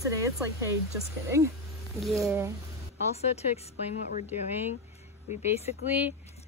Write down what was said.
Today it's like, hey, just kidding. Yeah. Also, to explain what we're doing, we basically